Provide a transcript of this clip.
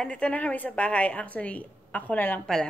Andito na kami sa bahay. Actually, ako na lang pala.